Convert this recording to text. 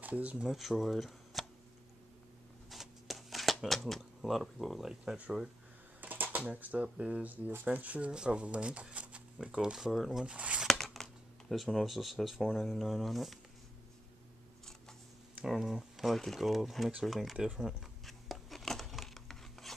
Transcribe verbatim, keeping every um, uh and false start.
Is Metroid. A lot of people like Metroid. Next up is The Adventure of Link, the gold card one. This one also says four ninety-nine on it. I don't know. I like the gold. It makes everything different.